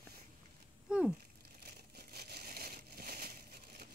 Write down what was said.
응.